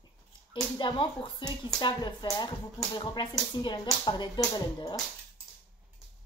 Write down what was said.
Évidemment, pour ceux qui savent le faire, vous pouvez remplacer les single under par des double under.